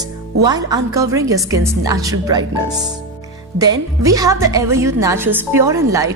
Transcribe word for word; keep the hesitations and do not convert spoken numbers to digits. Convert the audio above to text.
While uncovering your skin's natural brightness. Then we have the Everyuth Naturals Pure and Light.